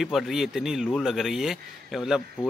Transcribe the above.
पड़ रही है, इतनी लू लग रही है, मतलब।